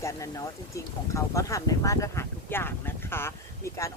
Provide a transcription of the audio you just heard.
กันนะเนาะจริงๆของเขาก็ทำได้มาตรฐานทุกอย่างนะคะ มีการ